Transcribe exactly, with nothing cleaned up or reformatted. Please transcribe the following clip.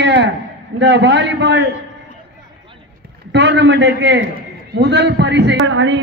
இந்த வாலிபால் டோர்னமெண்ட்டுக்கு முதல் பரிசை அணி.